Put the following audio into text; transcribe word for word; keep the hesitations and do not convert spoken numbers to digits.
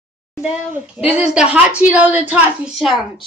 This is the Hot Cheetos and Takis challenge.